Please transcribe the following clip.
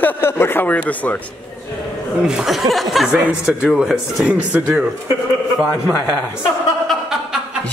Look how weird this looks. Zane's to-do list, things to do. Find my ass.